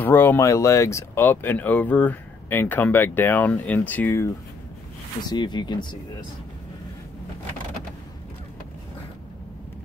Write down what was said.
Throw my legs up and over and come back down into, let's see if you can see this.